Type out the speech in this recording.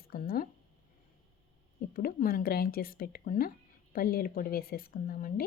ఇప్పుడు మనం గ్రైండ్ చేసి పెట్టుకున్న పల్లీల పొడి వేసేసుకుందామండి.